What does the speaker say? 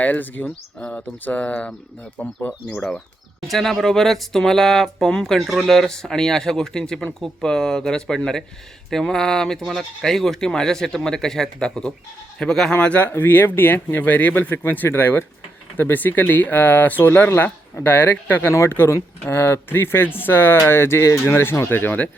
Trials घेऊन तुमचा pump निवडावा. सिंचनाबरोबरच तुम्हाला पंप कंट्रोलर्स आणि अशा गोष्टींची पण खूप गरज पडणार आहे. तेव्हा मी तुम्हाला काही गोष्टी माझ्या सेटअपमध्ये कशा आहेत ते दाखवतो. हे बघा, हा माझा VFD आहे, म्हणजे variable frequency driver. तर बेसिकली सोलरला डायरेक्ट कन्वर्ट करून थ्री फेज जे जनरेशन होतं याच्यामध्ये.